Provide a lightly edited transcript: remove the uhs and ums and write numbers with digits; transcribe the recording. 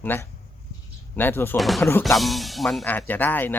นะ ในส่วนของพันธุกรรมมันอาจจะได้นะ